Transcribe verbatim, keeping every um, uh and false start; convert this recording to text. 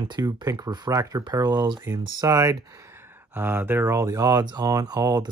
Two pink refractor parallels inside. Uh, there are all the odds on all the